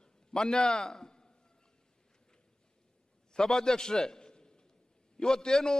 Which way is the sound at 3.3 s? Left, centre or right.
Centre.